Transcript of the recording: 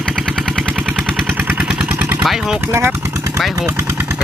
ใบ6นะครับ ใบ6